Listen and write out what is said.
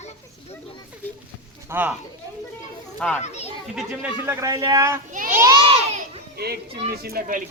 हा हा, किती चिमण्या शिल्लक राहिल्या? एक चिमणी शिल्लक राहिली.